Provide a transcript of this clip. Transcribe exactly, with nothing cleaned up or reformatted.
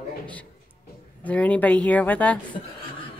Is there anybody here with us?